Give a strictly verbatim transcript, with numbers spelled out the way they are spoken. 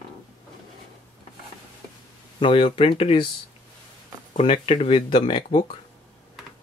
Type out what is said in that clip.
Now your printer is connected with the MacBook.